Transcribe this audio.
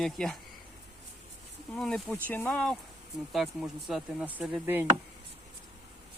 Як я, ну, не починав, ну так можна сказати, на середині.